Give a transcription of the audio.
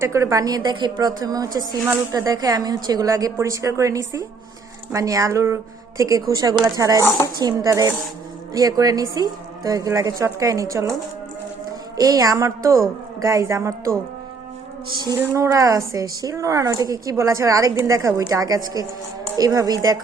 করে বানিয়ে দেখাই। প্রথমে হচ্ছে সিম আলুটা দেখাই। আমি হচ্ছে এগুলো আগে পরিষ্কার করে নিছি, মানে আলুর থেকে খোসাগুলো ছাড়াই নিছি, সিমটারে ইয়ে করে নিছি। তো এগুলো আগে চটকায় নি, চলো। এই আমার তো গাইজ, আমার তো শিলনোড়া আছে, শিলনোড়া না ওইটাকে কি বলা আছে, আরেকদিন দেখাবো এটা, আগে আজকে এইভাবেই দেখো।